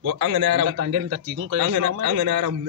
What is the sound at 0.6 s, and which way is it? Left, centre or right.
Speech, right.